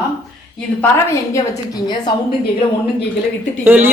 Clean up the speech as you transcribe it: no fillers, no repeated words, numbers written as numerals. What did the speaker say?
இந்த பறவை எங்க வச்சிருக்கீங்க? சவுண்டும் கேட்கல, ஒண்ணும் கேட்கல, வித்துட்டீங்க.